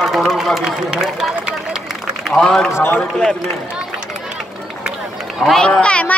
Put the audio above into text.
गौरव का विषय है। आज हमारे बीच में हमारा।